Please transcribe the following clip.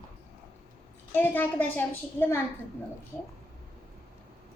Evet arkadaşlar, bu şekilde ben tadına bakayım.